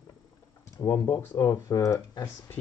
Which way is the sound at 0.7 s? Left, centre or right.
Left.